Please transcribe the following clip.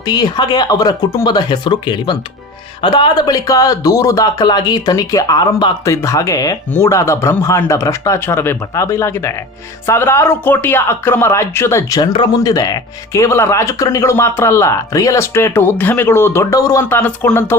ಹಾಗೆ ಅವರ ಕುಟುಂಬದ ಹೆಸರು ಕೇಳಿ ಬಂತು. ಅದಾದ ಬಳಿಕ ದೂರು ದಾಖಲಾಗಿ ತನಿಖೆ ಆರಂಭ ಆಗ್ತಾ ಇದ್ದ ಹಾಗೆ ಮೂಡಾದ ಬ್ರಹ್ಮಾಂಡ ಭ್ರಷ್ಟಾಚಾರವೇ ಬಟಾಬೈಲಾಗಿದೆ. ಸಾವಿರಾರು ಕೋಟಿಯ ಅಕ್ರಮ ರಾಜ್ಯದ ಜನರ ಮುಂದಿದೆ. ಕೇವಲ ರಾಜಕಾರಣಿಗಳು ಮಾತ್ರ ಅಲ್ಲ, ರಿಯಲ್ ಎಸ್ಟೇಟ್ ಉದ್ಯಮಿಗಳು, ದೊಡ್ಡವರು ಅಂತ ಅನಿಸ್ಕೊಂಡಂತ.